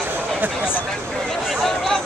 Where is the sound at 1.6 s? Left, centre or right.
Centre.